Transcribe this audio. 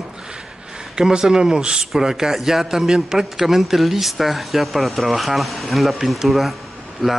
¿Qué más tenemos por acá? Ya también prácticamente lista ya para trabajar en la pintura la